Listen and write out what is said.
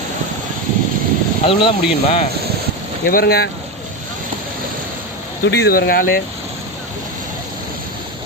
அது உள்ளதான் முடிக்கணுமா? இங்கே பாருங்க, துடிக்குது பாருங்க ஆளு.